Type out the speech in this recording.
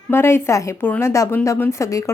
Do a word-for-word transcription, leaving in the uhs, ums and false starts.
भरायचं आहे. पूर्ण दाबून दाबून सगळीकडून.